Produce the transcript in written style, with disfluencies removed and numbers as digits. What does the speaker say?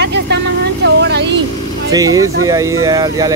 Que está más ancha ahora ahí. Sí, ahí ya le